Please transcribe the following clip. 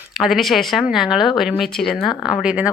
അതിനുശേഷം ഞങ്ങൾ ഒരുമിച്ചിരുന്ന് അവിടെ ഇരുന്ന്.